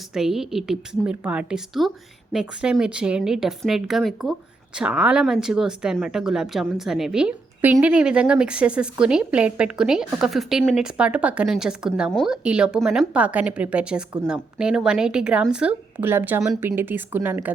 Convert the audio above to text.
వస్తాయి. ఈ టిప్స్ని మీరు పాటిస్తూ నెక్స్ట్ టైం మీరు చేయండి, డెఫినెట్గా మీకు చాలా మంచిగా వస్తాయి అన్నమాట గులాబ్ జామున్స్ అనేవి. పిండిని ఈ విధంగా మిక్స్ చేసేసుకుని ప్లేట్ పెట్టుకుని ఒక 15 మినిట్స్ పాటు పక్కన ఉంచేసుకుందాము. ఈలోపు మనం పాకాన్ని ప్రిపేర్ చేసుకుందాం. నేను 180 గ్రామ్స్ గులాబ్ జామున్ పిండి తీసుకున్నాను కదా.